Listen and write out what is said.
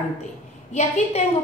Y aquí tengo